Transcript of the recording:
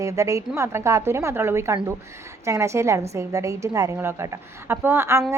Save the ഡേറ്റിന് മാത്രം കാത്തൂനെ മാത്രമുള്ള പോയി കണ്ടു. ചങ്ങനാശ്ശേരിയിലായിരുന്നു സേവ് the ഡേറ്റും കാര്യങ്ങളൊക്കെ കേട്ടോ. അപ്പോൾ അങ്ങനെ.